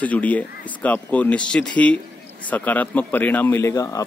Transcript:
से जुड़िए, इसका आपको निश्चित ही सकारात्मक परिणाम मिलेगा। आप।